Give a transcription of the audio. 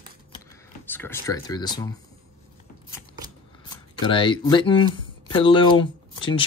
Let's go straight through this one. Got a Litten, Petilil, Chinchou.